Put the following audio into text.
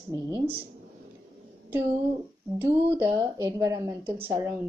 Means to do the environmental surrounding.